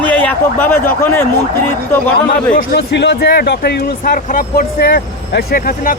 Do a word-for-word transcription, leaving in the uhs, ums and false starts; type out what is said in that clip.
এই এককভাবে যখন এই মন্ত্রিত্ব গঠন হবে। আমার প্রশ্ন ছিল যে ডক্টর ইউনূস স্যার খারাপ করছে, শেখ হাসিনা।